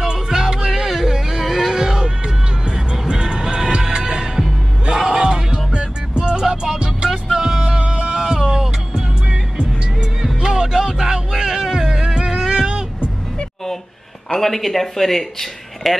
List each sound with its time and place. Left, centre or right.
0.0 s music: centre
7.6 s music: right
14.4 s speech: centre